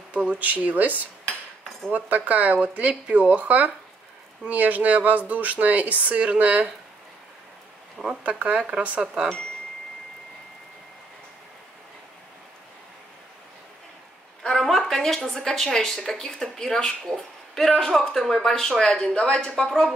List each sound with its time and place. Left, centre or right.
0.1 s speech: right
8.2 s speech: right; by 9.3 s centre
14.4 s a sound: centre
15.2 s speech: centre